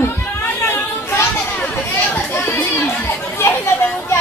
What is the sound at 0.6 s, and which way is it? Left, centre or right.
Chatter, left.